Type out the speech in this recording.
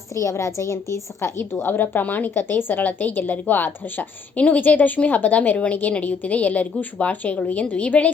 ಶಾಸ್ತ್ರಿ ಅವರ ಜಯಂತಿ ಸಹ ಇದ್ದು, ಅವರ ಪ್ರಾಮಾಣಿಕತೆ, ಸರಳತೆ ಎಲ್ಲರಿಗೂ ಆದರ್ಶ. ಇನ್ನು ವಿಜಯದಶಮಿ ಹಬ್ಬದ ಮೆರವಣಿಗೆ ನಡೆಯುತ್ತಿದೆ. ಎಲ್ಲರಿಗೂ ಶುಭಾಶಯಗಳು ಎಂದು ಈ ವೇಳೆ.